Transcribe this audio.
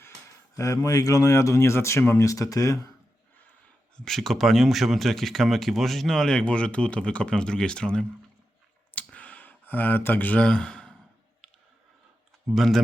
Moich glonojadów nie zatrzymam niestety przy kopaniu. Musiałbym tu jakieś kamyki włożyć, no ale jak włożę tu, to wykopię z drugiej strony. Także będę